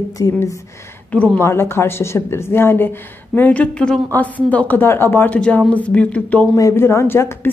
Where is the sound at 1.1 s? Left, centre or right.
Centre.